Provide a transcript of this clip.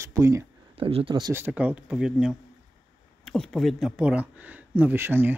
Spójnie. Także teraz jest taka odpowiednia pora na wysianie.